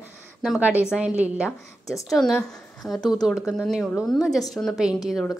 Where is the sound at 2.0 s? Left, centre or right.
Centre.